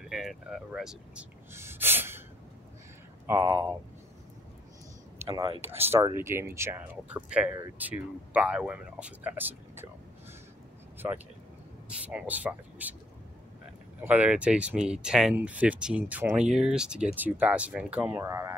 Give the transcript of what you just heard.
in a residence. And like I started a gaming channel prepared to buy women off with passive income. Fucking almost 5 years ago. Whether it takes me 10, 15, 20 years to get to passive income where I'm